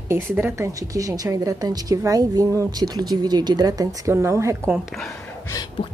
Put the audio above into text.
Esse hidratante aqui, gente, é um hidratante que vai vir num título de vídeo de hidratantes que eu não recompro. Porque